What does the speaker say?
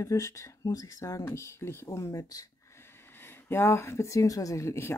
Erwischt, muss ich sagen, ich liege um mit, ja, beziehungsweise ich